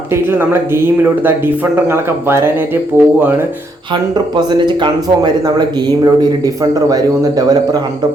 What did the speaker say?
അപ്ഡേറ്റിൽ നമ്മളെ ഗെയിമിലോട്ട് ഡിഫൻഡറുകളൊക്കെ വരാനായിട്ട് പോവുകയാണ്. 100% കൺഫേം ആയിട്ട് നമ്മളെ ഗെയിമിലോട്ട് ഈ ഒരു ഡിഫൻഡർ വരുമെന്ന് ഡെവലപ്പർ 100.